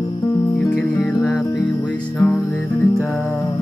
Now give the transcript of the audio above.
You can hear life being wasted on living it down.